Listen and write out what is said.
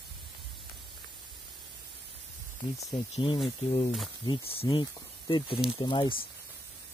20 centímetros, 25, tem 30, mas.